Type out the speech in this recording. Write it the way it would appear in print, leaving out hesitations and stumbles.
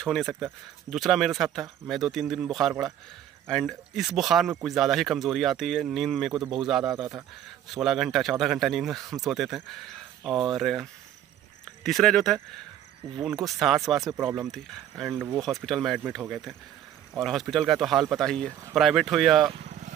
हो नहीं सकता। दूसरा मेरे साथ था, मैं 2-3 दिन बुखार पड़ा एंड इस बुखार में कुछ ज़्यादा ही कमज़ोरी आती है, नींद मेरे को तो बहुत ज़्यादा आता था, 16 घंटा 14 घंटा नींद में हम सोते थे। और तीसरा जो था वो उनको सांस वास में प्रॉब्लम थी एंड वो हॉस्पिटल में एडमिट हो गए थे। और हॉस्पिटल का तो हाल पता ही है, प्राइवेट हो या।